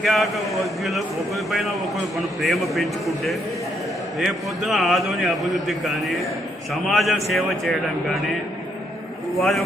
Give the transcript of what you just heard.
వర్గీయులు ఒకరిపైన ఒకరు మన ప్రేమ పెంచుకుంటే రేపొద్దున ఆదోని అభివృద్ధి కానీ, సమాజ సేవ చేయడం కానీ, వారి.